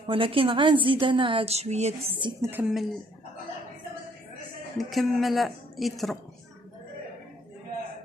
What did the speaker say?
ولكن غنزيد أنا هاد شوية الزيت نكمل يترو.